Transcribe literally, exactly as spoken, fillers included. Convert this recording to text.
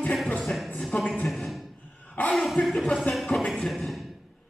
ten percent committed? Are you fifty percent committed?